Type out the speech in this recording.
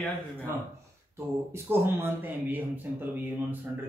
हाँ, तो इसको हम मानते हैं भी हमसे मतलब ये उन्होंने सरेंडर।